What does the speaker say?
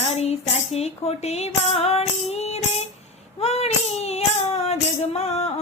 તારી સાચી ખોટી વાણી રે, વાણી આ જગમાં.